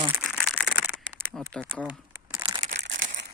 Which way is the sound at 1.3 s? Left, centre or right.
Centre.